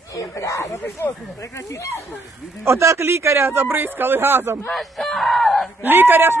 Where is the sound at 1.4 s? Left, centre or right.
Left.